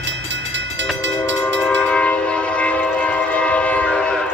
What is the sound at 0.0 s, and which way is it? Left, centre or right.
Train, right.